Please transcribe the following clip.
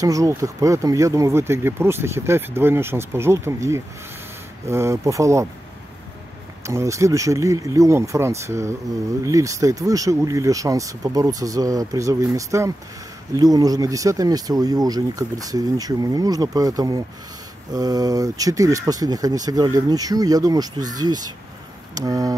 Желтых, поэтому я думаю, в этой игре просто Хетафе двойной шанс по желтым и по фолам. Следующая Лион, Франция. Лиль стоит выше, у Лиля шанс побороться за призовые места. Лион уже на 10 месте, его уже, как говорится, ничего ему не нужно, поэтому 4 из последних они сыграли в ничью. Я думаю, что здесь